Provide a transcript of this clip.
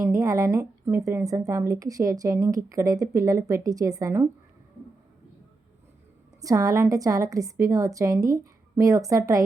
అలానే మీ friends and ఫ్యామిలీకి share చేయండి. ఇంక ఇక్కడైతే పిల్లలకి పెట్టి చేశాను. చాలా అంటే చాలా క్రిస్పీగా వచ్చాయండి. మీరు ఒకసారి ట్రై.